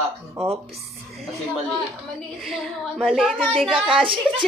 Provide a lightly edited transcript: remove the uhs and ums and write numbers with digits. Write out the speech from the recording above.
Oops. Kasi maliit. Maliit na yung ano. Maliit, hindi ka kasya.